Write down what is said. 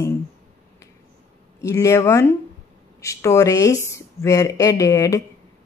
11 stories were added.